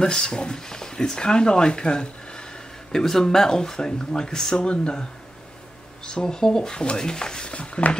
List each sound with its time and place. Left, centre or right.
0.0 s speech: centre
2.9 s speech: centre
6.0 s speech: centre
7.5 s speech: left